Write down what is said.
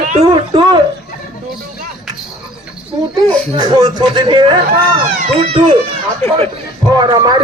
To to. तू तू. तू तू तू. आता तुझी फवारा मारी.